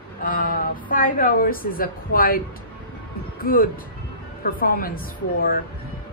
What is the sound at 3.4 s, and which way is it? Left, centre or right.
A woman's voice, left.